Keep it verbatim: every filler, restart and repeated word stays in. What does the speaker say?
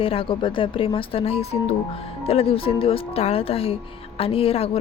राघवबद्दल प्रेम असतानाही सिंधू त्याला दिवसेंदिवस टाळत आहे आणि हे राघवला.